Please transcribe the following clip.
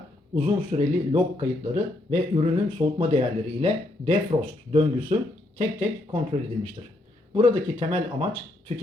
Uzun süreli log kayıtları ve ürünün soğutma değerleri ile defrost döngüsü tek tek kontrol edilmiştir. Buradaki temel amaç